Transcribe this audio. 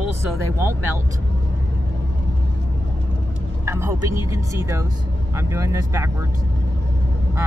So they won't melt. I'm hoping you can see those. I'm doing this backwards.